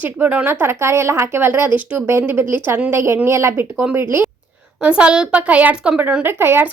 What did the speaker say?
ಇಟ್ಬಿಡೋಣ. ತರಕಾರಿ ಎಲ್ಲ ಹಾಕಿವಲ್ರಿ, ಅದಿಷ್ಟು ಬೆಂದು ಬಿಡ್ಲಿ, ಚಂದಾಗಿ ಎಣ್ಣೆ ಎಲ್ಲ ಬಿಟ್ಕೊಂಡ್ಬಿಡ್ಲಿ. ಒಂದು ಸ್ವಲ್ಪ ಕೈ ಆಡ್ಸ್ಕೊಂಡ್ಬಿಡೋಣ್ರಿ. ಕೈ.